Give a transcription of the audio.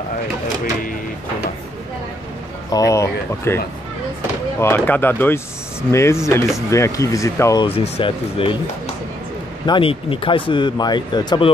Every 2 months. Oh, ok. A cada 2 meses eles vêm aqui visitar os insetos dele. 那你开始买，差不多。